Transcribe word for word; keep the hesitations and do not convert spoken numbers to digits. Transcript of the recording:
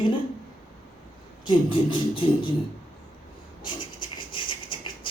Jin jin jin jin jin.